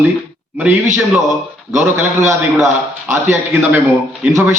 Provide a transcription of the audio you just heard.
మరి ఈ విషయంలో గౌరవ కలెక్టర్ గారిని కూడా ఆర్టీ యాక్ట్ కింద మేము ఇన్ఫర్మేషన్.